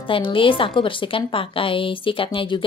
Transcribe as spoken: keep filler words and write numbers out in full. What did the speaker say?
Stainless aku bersihkan pakai sikatnya juga.